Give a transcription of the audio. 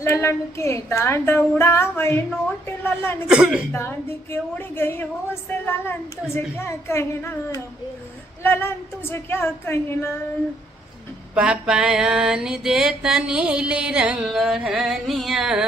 ललन के दादा उड़ावे नोट, ललन के दादी के उड़ गई होश, ललन तुझे क्या कहना, ललन तुझे क्या कहना। पापा आन देता नीली रंग ओढ़निया।